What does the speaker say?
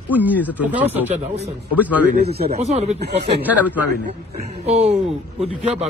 Wonyi ne sɛ 2024 obetumi awe ne. Cheddar betumi awe ne. Oh, odike ba.